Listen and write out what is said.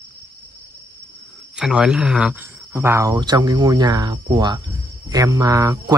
Phải nói là vào trong cái ngôi nhà của em Quân.